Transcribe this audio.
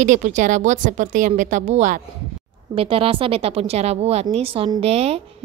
Dia pung cara buat seperti yang beta buat. Beta rasa beta pung cara buat ni sonde.